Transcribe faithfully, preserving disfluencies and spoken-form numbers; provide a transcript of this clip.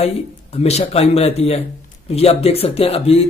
हमेशा कायम रहती है। तो ये आप देख सकते हैं अभी।